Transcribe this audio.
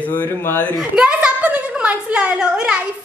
ഒരു മാതിരി. ഗൈസ്, അപ്പൊ നിങ്ങൾക്ക് മനസ്സിലായല്ലോ ഒരു.